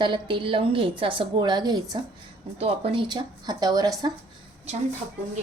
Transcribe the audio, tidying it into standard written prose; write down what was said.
त्याला तेल लावून घ्यायचं, असा गोळा घ्यायचा आणि तो आपण ह्याच्या हातावर असा छान थापून घ्यायचा.